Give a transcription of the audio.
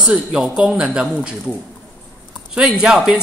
是有功能的木质部。所以你只要有编。